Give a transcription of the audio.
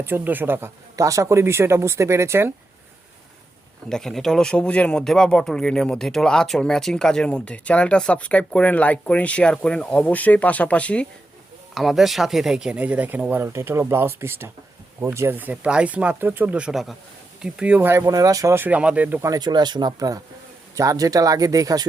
1400 টাকা। তো আশা করি বিষয়টা বুঝতে পেরেছেন। দেখেন, এটা হলো সবুজের মধ্যে বা বটল গ্রিনের মধ্যে, এটা হলো আঁচল ম্যাচিং কাজের মধ্যে। চ্যানেলটা সাবস্ক্রাইব করেন, লাইক করেন, শেয়ার করেন, অবশ্যই পাশাপাশি আমাদের সাথে থাকেন। এই যে দেখেন ওভারঅলটা, এটা হলো ব্লাউজ পিসটা গর্জিয়াস, প্রাইস মাত্র 1400 টাকা। প্রিয় ভাই বোনেরা, সরাসরি আমাদের দোকানে চলে আসুন আপনারা, যার যেটা লাগে দেখা।